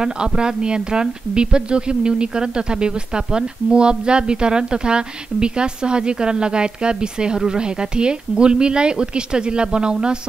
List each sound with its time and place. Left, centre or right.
0.0 s speech: centre